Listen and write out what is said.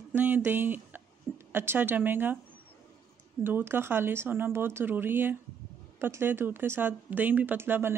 उतने दही अच्छा जमेगा। दूध का खालिस होना बहुत ज़रूरी है। पतले दूध के साथ दही भी पतला बने।